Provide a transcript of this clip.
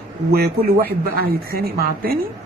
وكل واحد بقى هيتخانق مع التاني.